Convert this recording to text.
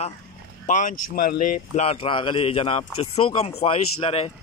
5 مرلې پلاټ راغلی جناب، چې څوک هم خواهش لري.